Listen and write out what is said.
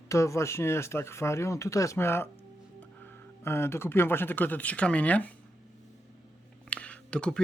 To właśnie jest akwarium. Tutaj jest moja... Dokupiłem właśnie tylko te trzy kamienie. Dokupiłem.